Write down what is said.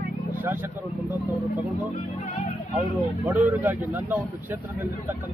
ಶಾಸಕರು ಮುನಿರತ್ನವರು ತಗೊಂಡು ಅವರು ಬಡವರಿಗಾಗಿ ನನ್ನ ಒಂದು ಕ್ಷೇತ್ರದಲ್ಲಿರ್ತಕ್ಕಂಥ.